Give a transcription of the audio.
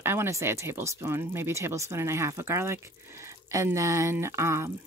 I want to say a tablespoon, maybe a tablespoon and a half of garlic. And then